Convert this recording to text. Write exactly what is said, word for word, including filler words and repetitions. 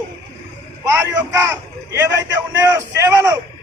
వారి యొక్క ఏవైతే ఉన్నాయో సేవలు.